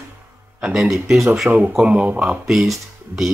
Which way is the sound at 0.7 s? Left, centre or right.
Centre.